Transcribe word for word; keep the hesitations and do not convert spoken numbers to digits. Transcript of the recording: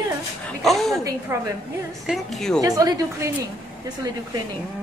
Because Oh. nothing problem. Yes. Thank you. Just only do cleaning. Just only do cleaning.